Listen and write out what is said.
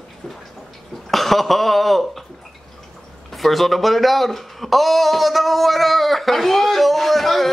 Oh, first one to put it down. Oh, the winner! I won! The winner!